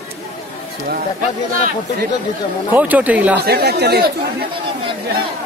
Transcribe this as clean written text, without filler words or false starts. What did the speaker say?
ଦେଖ, ଯିଏ ଜଣେ ଫଟୋ ଘିଚ, ଘିଚ, ମନା। ଖୁବ୍ ଛୋଟ ହେଇଗଲା। ସେଟା ଆକ୍ଚୁଆଲି।